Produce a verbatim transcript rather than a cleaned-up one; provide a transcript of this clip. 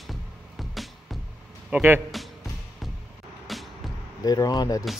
Okay. Later on, I just